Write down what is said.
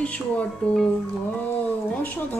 Auto, অসাধারণ।